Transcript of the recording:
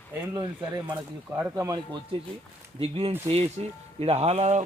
టైంలో అయినా సరే మనకి ఈ కార్యక్రమానికి వచ్చేసి దిగ్విజయం చేసి ఇక్కడ.